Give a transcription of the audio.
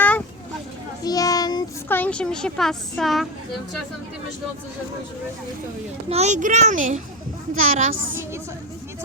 Więc skończy mi się passa. Tymczasem ty myślący, że No i gramy. Zaraz.